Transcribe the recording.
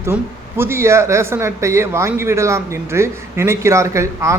புதிய ரேஷன் அட்டையை வாங்கிவிடலாம் என்று நினைக்கிறார்கள்.